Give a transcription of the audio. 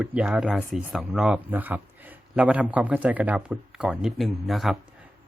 ธย้ายราศีสองรอบนะครับ เรามาทำความเข้าใจกับดาวพุธก่อนนิดนึงนะครับ